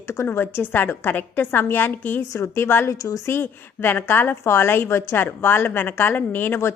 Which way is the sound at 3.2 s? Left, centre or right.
Left.